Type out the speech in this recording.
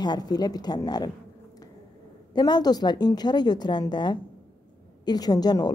Hərfi ilə bitənlərin. Deməli dostlar, inkara götürəndə ilk öncə nə olur?